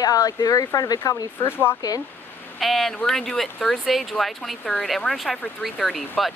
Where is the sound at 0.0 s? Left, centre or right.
Left.